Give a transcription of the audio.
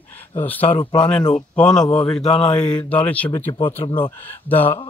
Staru planinu ponovo ovih dana i da li će biti potrebno da